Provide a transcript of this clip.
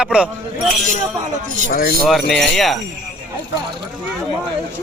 అప్పుడు ఓర్ని అయ్యా.